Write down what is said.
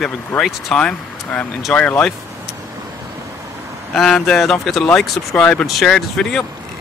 You have a great time. Enjoy your life. And don't forget to like, subscribe and share this video.